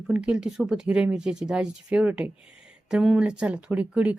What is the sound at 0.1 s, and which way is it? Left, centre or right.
Speech, centre.